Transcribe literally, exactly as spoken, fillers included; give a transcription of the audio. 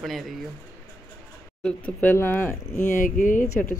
बने रहियो। तो पहला ये है कि छोटे।